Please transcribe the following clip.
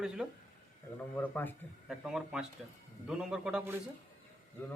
পড়েছিল? এক নম্বরে 5টা। এক নম্বর 5টা। দু নম্বর কটা পড়েছে? দু।